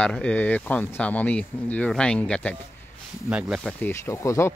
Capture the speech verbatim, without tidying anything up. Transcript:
Kancám, ami rengeteg meglepetést okozott.